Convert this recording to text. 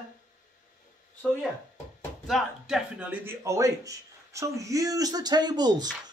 So yeah, that definitely the OH. So use the tables.